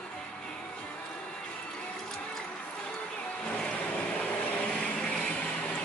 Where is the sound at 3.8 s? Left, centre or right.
Left.